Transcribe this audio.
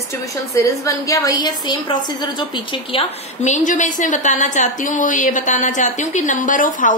Distribution series बन गया। वही है सेम प्रोसीजर जो पीछे किया। मेन जो मैं इसमें बताना चाहती हूँ वो ये बताना चाहती हूँ कि नंबर ऑफ।